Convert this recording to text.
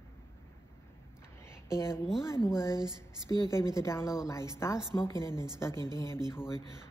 And one was Spirit gave me the download, like, stop smoking in this fucking van before.